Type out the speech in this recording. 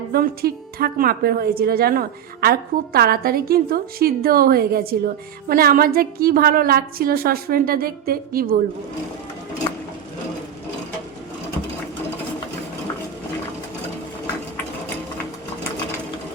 একদম ঠিকঠাক মাপের হয়েছিল জানো, আর খুব তাড়াতাড়ি কিন্তু সিদ্ধও হয়ে গেছিলো। মানে আমার যে কি ভালো লাগছিল সসপ্যানটা দেখতে, কি বলবো।